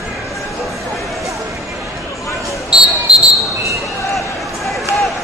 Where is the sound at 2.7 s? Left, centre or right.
Centre.